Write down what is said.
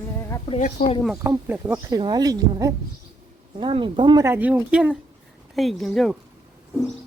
અને આપણે એક વાડીમાં કમ્પ્લીટ વખીણું હાલી ગયું હે, નામી ભમરા જેવું કહે ને થઈ ગયું. જવું.